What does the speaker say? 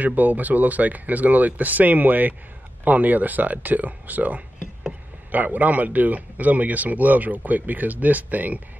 Your bulb, that's what it looks like, and it's going to look the same way on the other side too. So, all right, what I'm going to do is I'm going to get some gloves real quick because this thing